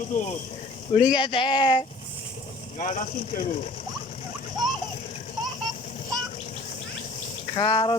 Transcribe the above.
উড়ে গেছে। খার।